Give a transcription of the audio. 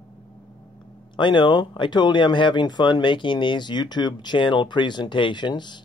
I know, I told you I'm having fun making these YouTube channel presentations.